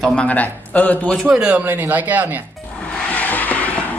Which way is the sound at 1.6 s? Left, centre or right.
Right.